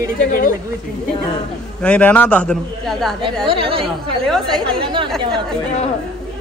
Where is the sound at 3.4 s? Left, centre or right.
Centre.